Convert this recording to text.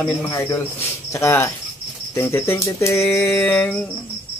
Namin mga idol. Tsaka ting ting ting ting ting.